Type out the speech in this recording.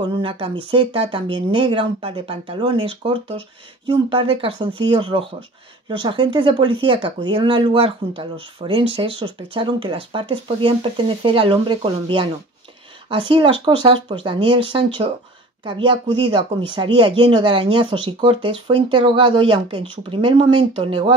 Con una camiseta también negra, un par de pantalones cortos y un par de calzoncillos rojos. Los agentes de policía que acudieron al lugar junto a los forenses sospecharon que las partes podían pertenecer al hombre colombiano. Así las cosas, pues Daniel Sancho, que había acudido a comisaría lleno de arañazos y cortes, fue interrogado y aunque en su primer momento negó